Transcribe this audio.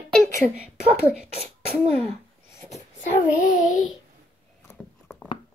Intro properly. Just come on. Sorry.